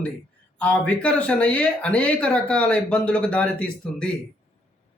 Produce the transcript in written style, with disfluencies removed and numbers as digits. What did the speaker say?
ఆ వికర్షణయే అనేక రకాల ఇబ్బందులకు దారితీస్తుంది.